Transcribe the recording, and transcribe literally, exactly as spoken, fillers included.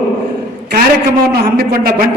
ಕಾರ್ಯಕ್ರಮವನ್ನು ಹಮ್ಮಿಕೊಂಡ ಬಂಟ.